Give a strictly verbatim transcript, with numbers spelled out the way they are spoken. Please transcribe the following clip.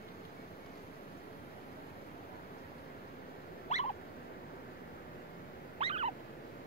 (no speech)